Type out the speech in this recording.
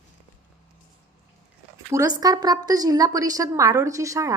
पुरस्कारप्राप्त जिल्हा परिषद मारोडची शाळा.